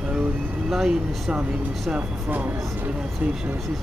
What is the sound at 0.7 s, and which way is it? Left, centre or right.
Speech, centre.